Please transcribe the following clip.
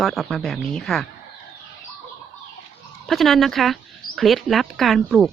อดออกมาแบบนี้ค่ะ เพราะฉะนั้นนะคะ เคล็ดลับการปลูก